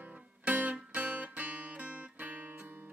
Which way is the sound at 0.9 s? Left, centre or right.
Right.